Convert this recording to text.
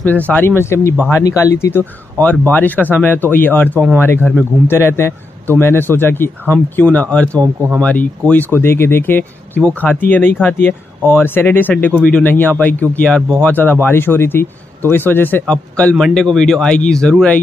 इसमें से सारी मछली अपनी बाहर निकाली थी। तो और बारिश का समय है तो ये अर्थवॉर्म हमारे घर में घूमते रहते हैं, तो मैंने सोचा कि हम क्यों ना अर्थवॉर्म को हमारी कोई इसको दे के देखें कि वो खाती है नहीं खाती है। और सैटरडे संडे को वीडियो नहीं आ पाई क्योंकि यार बहुत ज़्यादा बारिश हो रही थी, तो इस वजह से अब कल मंडे को वीडियो आएगी, ज़रूर आएगी।